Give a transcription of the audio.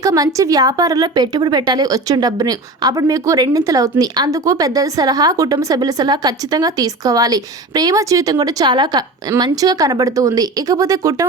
ఇక మంచి వ్యాపారంలో పెట్టుబడి పెట్టాలి వచ్చిన డబ్బుని, అప్పుడు మీకు రెండింతలు అవుతుంది. అందుకు పెద్దల సలహా, కుటుంబ సభ్యుల సలహా ఖచ్చితంగా తీసుకోవాలి. ప్రేమ జీవితం కూడా చాలా మంచిగా కనబడుతూ ఉంది. ఇకపోతే కుటుంబ